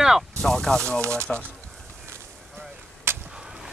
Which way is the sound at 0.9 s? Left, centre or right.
Right.